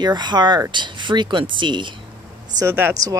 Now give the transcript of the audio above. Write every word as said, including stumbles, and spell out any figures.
Your heart frequency. So that's why.